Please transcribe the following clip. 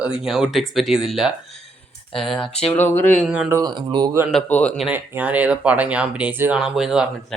അത് ഞാൻ ഒട്ടും എക്സ്പെക്ട് ചെയ്തില്ല. അക്ഷയ് വ്ളോഗർ എങ്ങാണ്ടോ വ്ളോഗ് കണ്ടപ്പോൾ ഇങ്ങനെ ഞാൻ ഏതോ പടം ഞാൻ അഭിനയിച്ച് കാണാൻ പോയെന്ന് പറഞ്ഞിട്ടുണ്ടായിരുന്നു.